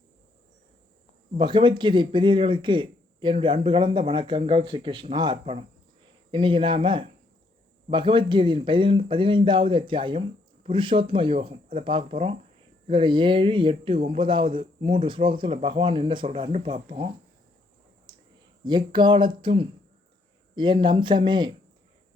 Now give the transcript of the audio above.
பகவத்கீதை பிரியர்களுக்கு என்னுடைய அன்பு கலந்த வணக்கங்கள். ஸ்ரீ கிருஷ்ணா அர்ப்பணம். இன்றைக்கி நாம் பகவத்கீதையின் 15வது அத்தியாயம் புருஷோத்தம யோகம் அதை பார்க்க போகிறோம். இதில் 7, 8, 9வது 3 ஸ்லோகத்தில் பகவான் என்ன சொல்கிறாருன்னு பார்ப்போம். எக்காலத்தும் என் அம்சமே.